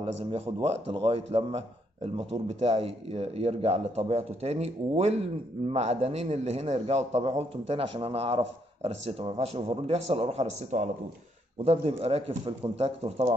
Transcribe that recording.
لازم ياخد وقت لغاية لما الموتور بتاعي يرجع لطبيعته تاني، والمعدنين اللي هنا يرجعوا لطبيعتهم تاني عشان أنا اعرف ارسته. ما ينفعش overload يحصل أروح ارسته على طول. وده بيبقى راكب في ال contactor طبعا.